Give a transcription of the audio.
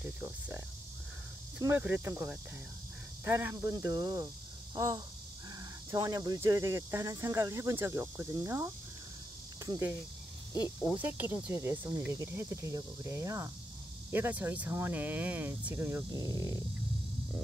주었어요. 정말 그랬던 것 같아요. 단 한 번도 정원에 물 줘야 되겠다 하는 생각을 해본 적이 없거든요. 근데 이 오색기린초에 대해서 오늘 얘기를 해드리려고 그래요. 얘가 저희 정원에 지금 여기